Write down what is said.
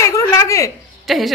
এগুলো লাগে। এটা হেসে।